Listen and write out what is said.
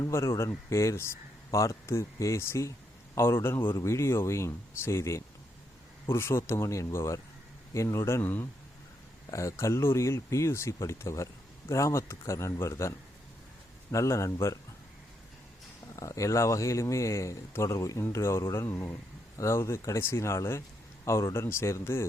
நண்பருடன் பேர் பார்த்து பேசி அவருடன் ஒரு வீடியோவையும் செய்தேன். புருஷோத்தமன் என்பவர் என்னுடன் கல்லூரியில் பியூசி படித்தவர். கிராமத்துக்கு நண்பர் தான், நல்ல நண்பர், எல்லா வகையிலுமே தொடர்பு. இன்று அவருடன், அதாவது கடைசி நாள் அவருடன் சேர்ந்து.